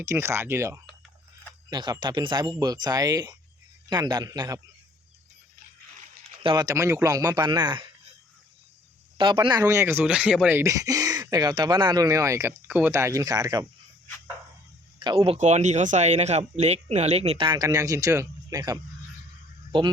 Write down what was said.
กินขาดอยู่แล้วนะครับ ถ้าเป็นสายบุกเบิกสายงานดันนะครับ แต่ว่าจะมายกร่องมาปั่นนา แต่ว่าปั่นนาทุ่งใหญ่ก็สู้จอห์นเดียร์บ่ได้อีกเด้นะครับ แต่ปั่นนาทุ่งน้อยๆก็คูโบต้ากินขาดครับ กับอุปกรณ์ที่เขาใส่นะครับ เหล็ก เนื้อเหล็กนี่ต่างกันอย่างสิ้นเชิงนะครับ ผม